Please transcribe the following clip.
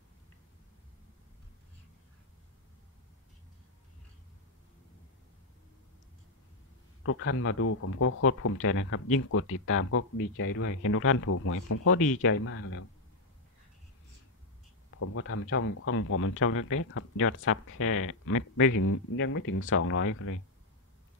ทุกท่านมาดูผมก็โคตรภูมิใจนะครับ ยิ่งกดติดตามก็ดีใจด้วย เห็นทุกท่านถูกหวย ผมก็ดีใจมากแล้ว ผมก็ทำช่องของผมมันช่องเล็กๆครับ ยอดซับแค่ไม่ถึงยังไม่ถึง200เลย